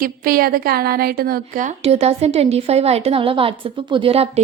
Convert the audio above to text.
Skip ചെയ്യാതെ കാണാനായിട്ട് നോക്കുക. 2025 ആയിട്ട് നമ്മളെ വാട്സപ്പ് പുതിയൊരു അപ്ഡേറ്റ്.